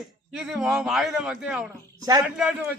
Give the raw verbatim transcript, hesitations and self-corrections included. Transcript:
இது உன் வாயில வந்தே ஆகணும். சரி. கண்ணாடி.